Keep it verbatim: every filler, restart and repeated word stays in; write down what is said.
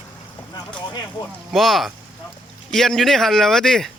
น้ำมันออกแห้งโพด บ่ เอียนอยู่ในหันแล้ววะติ